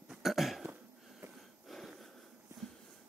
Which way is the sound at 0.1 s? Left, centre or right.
Centre.